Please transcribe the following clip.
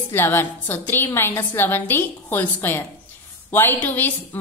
11. So 3 minus 11 the whole square. Y2 is